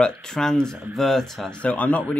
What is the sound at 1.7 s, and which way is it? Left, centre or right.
Speech, left.